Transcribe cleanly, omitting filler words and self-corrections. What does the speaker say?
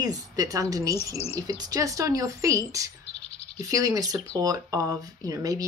Is that's underneath you. If it's just on your feet, you're feeling the support of, you know, maybe